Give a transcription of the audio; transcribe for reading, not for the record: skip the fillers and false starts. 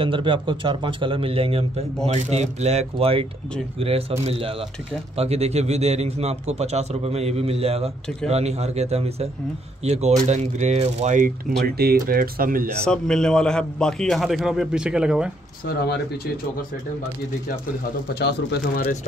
अंदर भी आपको 4-5 कलर मिल जाएंगे हम पे, multi, black, white, grey सब मिल जाएगा। ठीक है। बाकी देखिए विद इयरिंग्स में आपको 50 रुपए में ये भी मिल जाएगा। ठीक है। रानी हार कहते हैं हम इसे। ये golden, grey, white, multi, red सब मिल जाएगा, सब मिलने वाला है। बाकी यहाँ देख रहा हूँ पीछे क्या लगा हुआ है? सर हमारे पीछे चोकर सेट है। बाकी देखिए आपको दिखाता हूँ, 50 रुपए से हमारे।